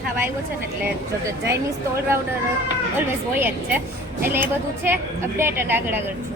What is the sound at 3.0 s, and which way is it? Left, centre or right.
A woman's voice, centre.